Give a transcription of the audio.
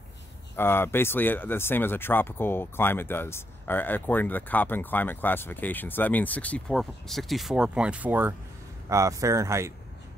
Basically the same as a tropical climate does, according to the Köppen climate classification. So that means 64.4 Fahrenheit.